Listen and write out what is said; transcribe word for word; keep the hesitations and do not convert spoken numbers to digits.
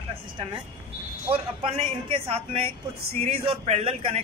का सिस्टम है। और अपन ने इनके साथ में कुछ सीरीज और पैरेलल कनेक्शन।